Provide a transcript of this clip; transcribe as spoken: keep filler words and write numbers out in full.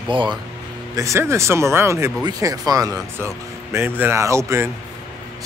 Bar. They said there's some around here, but we can't find none. So maybe they're not open.